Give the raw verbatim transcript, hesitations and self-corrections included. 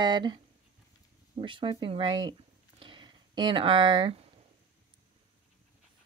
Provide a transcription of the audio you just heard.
We're swiping right in our